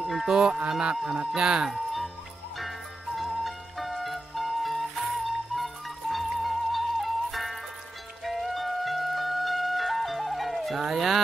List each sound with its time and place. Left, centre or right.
0.0 s honk: centre
1.7 s music: centre